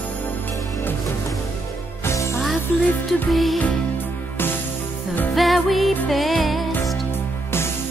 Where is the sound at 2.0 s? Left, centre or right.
Left.